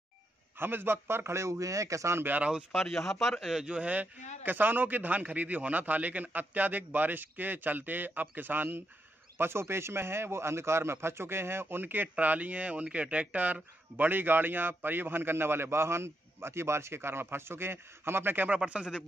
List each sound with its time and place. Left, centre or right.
0.6 s a man's voice: right
2.1 s a man's voice: right
2.7 s a man's voice: centre
3.7 s a man's voice: right
18.6 s speech: centre